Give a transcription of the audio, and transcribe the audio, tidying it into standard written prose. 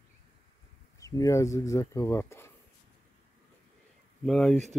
Żmija zygzakowata. Melanisty.